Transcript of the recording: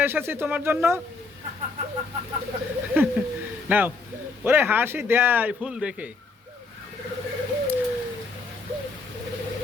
এসেছি তোমার জন্য। নাও, ওরে হাসি দেয় ফুল দেখে।